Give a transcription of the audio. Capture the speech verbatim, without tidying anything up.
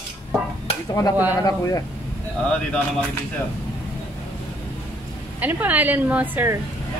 Dito ka na Wow. pinanganak, kuya. Oo, dito ako na makita, sir. Anong pangalan mo, sir?